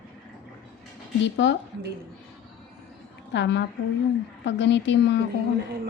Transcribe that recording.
Hindi po? Hindi. Tama po yun. Pag ganito yung mga kuko. Pinay mo na.